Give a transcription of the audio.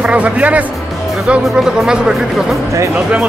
Fernando Santillanes. Y nos vemos muy pronto con más Supercríticos, ¿no? Nos vemos.